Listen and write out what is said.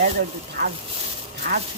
애들도 다.